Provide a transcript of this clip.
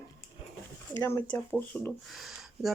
Для миття посуду.